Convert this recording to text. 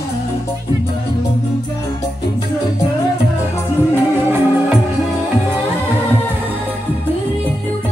Meluluhkan segenap jiwa.